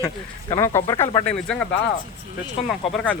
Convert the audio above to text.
కనుక కొబ్బరికాయలు పడ్డాయి నిజంగా. దా తెచ్చుకుందాం కొబ్బరికాయలు.